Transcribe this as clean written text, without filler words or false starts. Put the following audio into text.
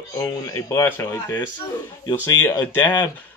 Own a blaster like this, you'll see a dab.